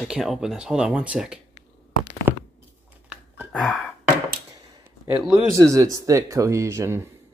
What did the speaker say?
I can't open this. Hold on one sec. It loses its thick cohesion.